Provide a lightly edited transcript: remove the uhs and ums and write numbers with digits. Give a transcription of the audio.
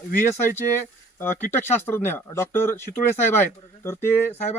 VSIचे कीटकशास्त्रज्ञ डॉक्टर शितोळे साहेब आहेत, तर ते साहेब.